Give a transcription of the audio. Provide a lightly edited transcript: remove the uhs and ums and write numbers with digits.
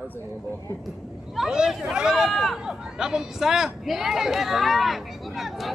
That one, Josiah.